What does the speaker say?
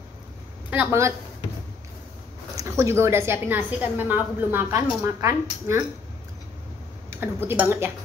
Enak banget. Aku juga udah siapin nasi kan, memang aku belum makan, mau makan. Nah. Aduh, putih banget ya.